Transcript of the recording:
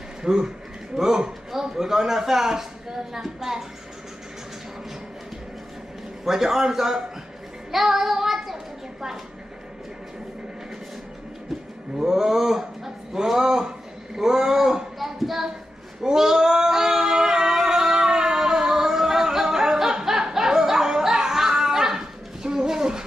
Ooh, ooh, we're going that fast. Going that fast. Put your arms up. No, I don't want to. Okay, fine. Whoa, whoa, whoa, whoa.